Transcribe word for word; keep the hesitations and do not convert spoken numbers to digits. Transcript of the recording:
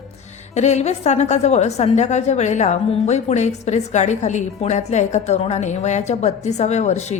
Railway स्थानकाजवळ संध्याकाळच्या वेळेला मुंबई पुणे एक्सप्रेस गाडीखाली पुण्यातल्या एका तरुणाने वयाच्या बत्तीसाव्या वर्षी.